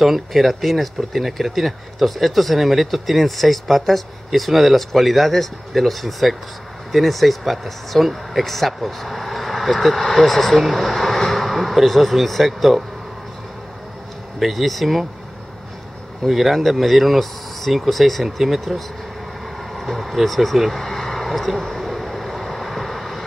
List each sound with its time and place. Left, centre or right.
0.0 s speech: centre
14.4 s speech: centre
16.3 s speech: centre
20.7 s vehicle: centre